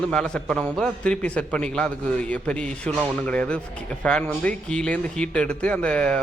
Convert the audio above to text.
மேலே செட் பண்ணும்போது திருப்பி செட் பண்ணிக்கலாம். அதுக்கு பெரிய இஷ்யூலாம் ஒன்றும் கிடையாது. ஃபேன் வந்து கீழேருந்து ஹீட் எடுத்து அந்த